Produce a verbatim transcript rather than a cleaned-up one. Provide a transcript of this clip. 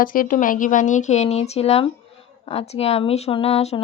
আজকে একটু ম্যাগি বানিয়ে খেয়ে নিয়েছিলাম। আজকে আমি সোনা সোনা।